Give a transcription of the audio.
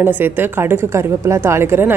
எண்ணெய் சேர்த்து கடுகு கருவேப்பிலை தாளிக்கிறேன். நான்.